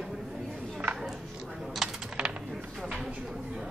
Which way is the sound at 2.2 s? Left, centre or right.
Centre.